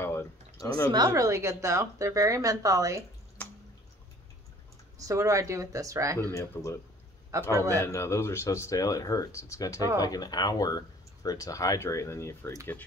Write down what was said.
They smell really good though. They're very mentholy. So what do I do with this, Ray? Put it in the upper lip. Upper lip. Man, no, those are so stale it hurts. It's going to take like an hour for it to hydrate, and then you get